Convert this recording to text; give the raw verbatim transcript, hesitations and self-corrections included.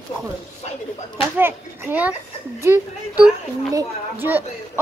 Ça fait rien du tout les yeux.